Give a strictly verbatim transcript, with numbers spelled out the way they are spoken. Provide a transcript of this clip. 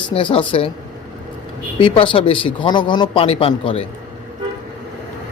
আছে, পিপাসা বেশি, ঘন ঘন পানি পান করে।